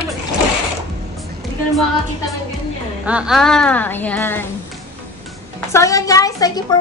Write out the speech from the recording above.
Hindi ka na makakita ng ganyan. Ayan. So, ayan guys. Thank you for